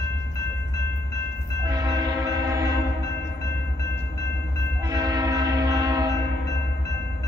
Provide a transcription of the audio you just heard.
(no speech)